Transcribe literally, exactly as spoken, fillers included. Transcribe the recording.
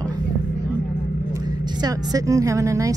Just out sitting, having a nice